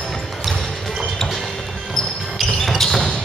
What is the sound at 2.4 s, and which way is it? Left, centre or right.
Basketball bounce, centre.